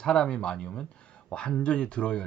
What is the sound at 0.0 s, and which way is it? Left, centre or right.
Speech, centre.